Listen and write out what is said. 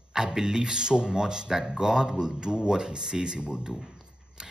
I believe so much that God will do what he says he will do.